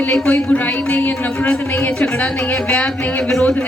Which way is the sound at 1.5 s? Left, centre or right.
Centre.